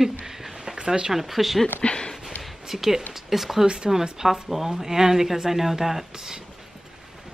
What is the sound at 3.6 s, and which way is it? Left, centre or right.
Speech, right.